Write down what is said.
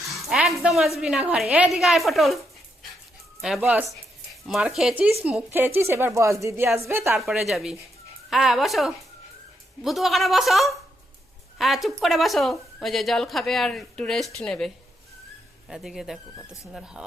একদম আসবি না ঘরে। এদিকে আয় পটল। হ্যাঁ বস, মার খেয়েছিস, মুখ খেয়েছিস, এবার বস, দিদি আসবে তারপরে যাবি। হ্যাঁ বসো বুতু, ওখানে বসো। হ্যাঁ চুপ করে বসো। ওই যে জল খাবে আর একটু রেস্ট নেবে। এদিকে দেখো কত সুন্দর হাওয়া।